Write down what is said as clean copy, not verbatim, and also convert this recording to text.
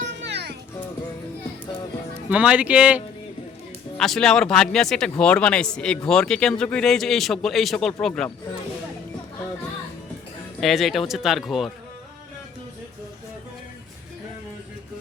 মামা এদিকে। আসলে আমার ভাগ্নে আজকে একটা ঘর বানাইছে, এই ঘরকে কেন্দ্র করে এই যে এই সকল প্রোগ্রাম। এই যে এটা হচ্ছে তার ঘর।